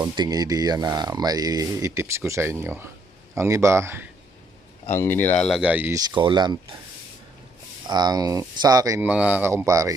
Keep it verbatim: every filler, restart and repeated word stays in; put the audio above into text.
Konting idea na mai-tips ko sa inyo. Ang iba, ang inilalagay is coolant. Ang sa akin, mga kakumpare,